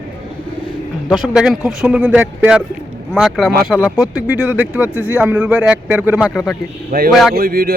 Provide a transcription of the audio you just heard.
দর্শক দেখেন খুব সুন্দর কিন্তু এক পেয়ার মাকড়া, মাশাআল্লাহ। প্রত্যেক ভিডিওতে দেখতে পাচ্ছি আমিনুল ভাইয়ের এক পেয়ার করে মাকড়া থাকে। ভাই, ওই ভিডিও।